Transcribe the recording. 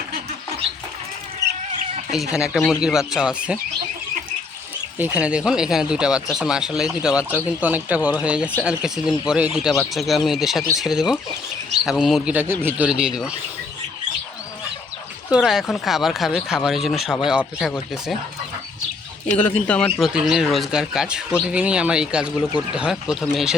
এইখানে একটা মুরগির বাচ্চাও আছে। এইখানে দেখুন, এখানে দুইটা বাচ্চা আছে। মাশাআল্লাহ, এই দুইটা বাচ্চাও কিন্তু অনেকটা বড় হয়ে গেছে। আর কিছুদিন পরে এই দুইটা বাচ্চাকে আমি এদের সাথে ছেড়ে দেবো এবং মুরগিটাকে ভিতরে দিয়ে দেবো। তো ওরা এখন খাবার খাবে, খাবারের জন্য সবাই অপেক্ষা করতেছে। এগুলো কিন্তু আমার প্রতিদিনের রোজগার কাজ, প্রতিদিনই আমার এই কাজগুলো করতে হয়। প্রথমে এসে।